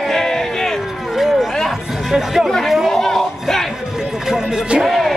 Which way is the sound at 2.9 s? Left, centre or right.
Centre.